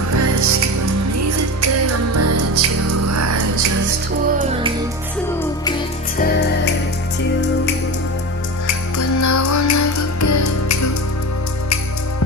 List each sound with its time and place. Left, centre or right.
0.1 s music: right
5.7 s music: left
8.9 s music: left